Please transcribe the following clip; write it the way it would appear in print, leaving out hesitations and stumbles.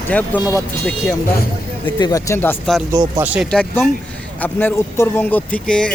যাই হোক, ধন্যবাদ। দেখি আমরা দেখতে পাচ্ছেন রাস্তার দো পাশে, এটা একদম আপনার উত্তরবঙ্গ থেকে।